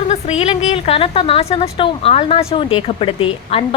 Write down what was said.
ശ്രീലങ്കയിൽ കനത്ത നാശനഷ്ടവും ആൾനാശവും രേഖപ്പെടുത്തി.